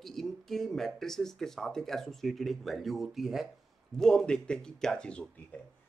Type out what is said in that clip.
कि इनके मैट्रिसेस के साथ एक एसोसिएटेड एक वैल्यू होती है, वो हम देखते हैं कि क्या चीज होती है।